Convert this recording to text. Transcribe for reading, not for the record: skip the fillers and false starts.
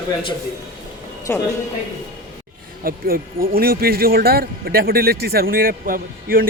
চলো। উনিও PhD holder, daffodil teacher, উনি ইউএন।